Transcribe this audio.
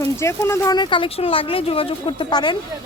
যে কোনো ধরনের কালেকশন লাগলে যোগাযোগ করতে পারেন।